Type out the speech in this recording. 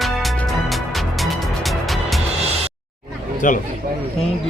ચાલો. હું.